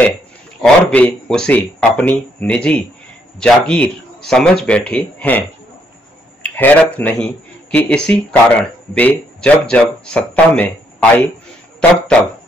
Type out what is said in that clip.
है और वे उसे अपनी निजी जागीर समझ बैठे हैं। हैरत नहीं कि इसी कारण वे जब जब सत्ता में आए तब तब।